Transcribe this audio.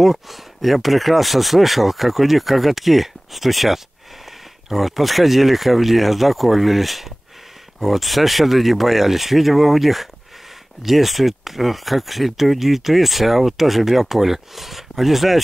Я прекрасно слышал, как у них коготки стучат. Вот, подходили ко мне, знакомились. Вот, совершенно не боялись. Видимо, у них действует как не интуиция, а вот тоже биополе. Они знают,